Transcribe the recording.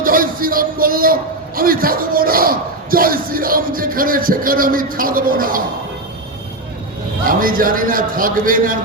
জয় শ্রীরাম বলল, আমি থাকবো না। জয় শ্রীরাম যেখানে সেখানে আমি থাকবো না। আমি জানি না থাকবেন আর।